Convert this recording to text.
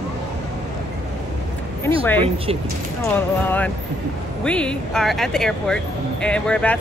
Anyway, Spring chicken. Oh Lord. We are at the airport and we're about